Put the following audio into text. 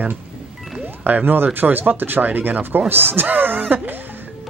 I have no other choice but to try it again, of course.